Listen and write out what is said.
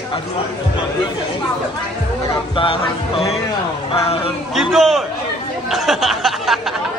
I got 500 cards. 500. Keep going.